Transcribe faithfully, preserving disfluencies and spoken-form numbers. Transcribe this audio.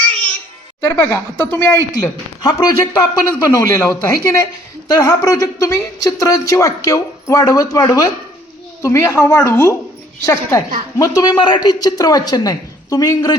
तर बघा, आता तुम्ही ऐकलं, हा प्रोजेक्ट आपणच बनवलेला होता, आहे की नाही? तर हा प्रोजेक्ट तुम्ही चित्राची वाक्य वाढवत वाढवत तुम्ही हा वाढवू शकताय. मग तुम्ही मराठीत चित्रवाचन नाही, तुम्ही इंग्रजी.